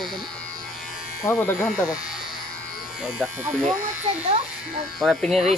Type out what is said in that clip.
Ako daghan ta ba? Dako pili. Abungot sa dos. Para piniri.